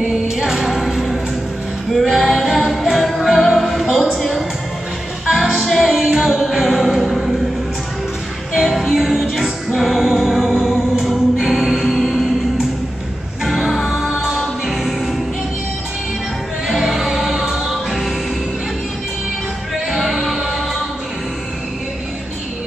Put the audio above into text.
Right up that road. Hold till. I'll share your load if you just call me. Call me. If you need a friend, call me. If you need a friend, call me. If you need.